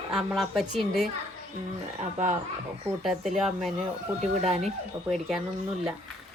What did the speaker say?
നമ്മളപ്പച്ചിയുണ്ട്. അപ്പോൾ കൂട്ടത്തിൽ അമ്മേനെ കൂട്ടി വിടാൻ അപ്പോൾ പേടിക്കാനൊന്നുമില്ല.